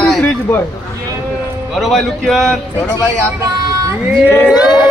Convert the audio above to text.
Rich boy. गौरव भाई, look here. गौरव भाई, यहाँ पे।